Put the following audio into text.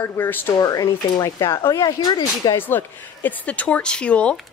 Hardware store or anything like that. Oh yeah, here it is, you guys. Look, it's the TorchFuel.